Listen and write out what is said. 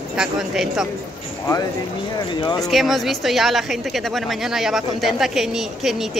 Está contento. Madre mía, que llevaba Es que hemos visto ya a la gente que de buena mañana ya va contenta que ni.